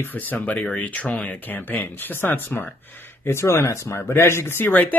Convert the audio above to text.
With somebody or you're trolling a campaign. It's just not smart. It's really not smart. But as you can see right